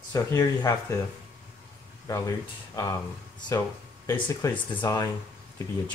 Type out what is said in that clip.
So here you have the Volute. So basically it's designed to be a